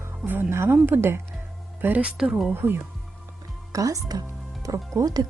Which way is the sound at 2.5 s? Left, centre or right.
Right.